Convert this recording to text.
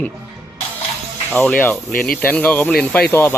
เอาแล้ว เล่นอีแตนเขาก็มาเล่นไฟต่อ